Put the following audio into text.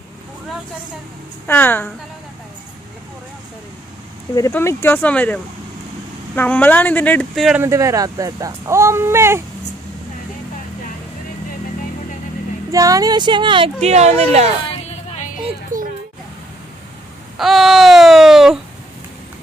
ആ, ഇവരിപ്പോ മിക്ക ദിവസം വരും. നമ്മളാണ് ഇതിന്റെ അടുത്ത് കിടന്നിട്ട് വരാത്ത കേട്ടാ. ഓ അമ്മേ, ജാനി പക്ഷെ അങ്ങ് ആക്റ്റീവ് ആവുന്നില്ല. ഓ.